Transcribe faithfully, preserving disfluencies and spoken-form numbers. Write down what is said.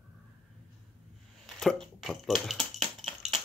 Tüh, patladı.